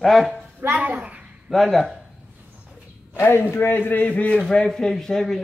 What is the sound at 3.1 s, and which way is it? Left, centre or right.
A man's voice, left.